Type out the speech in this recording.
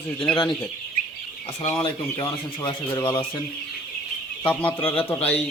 25 দিনে রানীক্ষেত। আসসালামু আলাইকুম, কেমন আছেন সবাই? আশা করি ভালো আছেন। তাপমাত্রার এতটাই